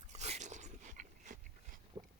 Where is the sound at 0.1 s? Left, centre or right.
Right.